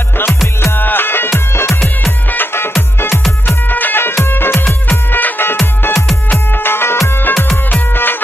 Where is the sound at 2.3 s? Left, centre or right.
Left.